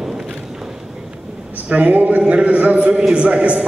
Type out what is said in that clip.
Спрямованих на реалізацію і захист.